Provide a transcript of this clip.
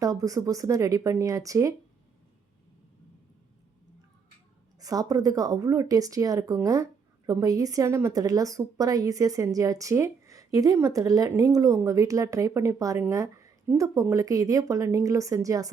புசு புசுன்னு ரெடி பண்ணியாச்சு. சாப்பிட்றதுக்கு அவ்வளோ டேஸ்டியாக இருக்குங்க. ரொம்ப ஈஸியான மெத்தடில் சூப்பராக ஈஸியாக செஞ்சாச்சு. இதே மெத்தடில் நீங்களும் உங்கள் வீட்டில் ட்ரை பண்ணி பாருங்கள். இந்த பொங்கலுக்கு இதே போல் நீங்களும் செஞ்சு.